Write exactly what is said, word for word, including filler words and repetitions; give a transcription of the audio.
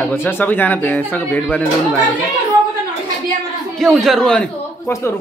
भएको छ, सबैजना सँग भेट भएर रुनु भएको छ। के हुन्छ रो अनि कस्तो?